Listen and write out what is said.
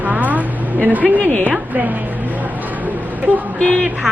얘는 펭귄이에요? 네. 토끼.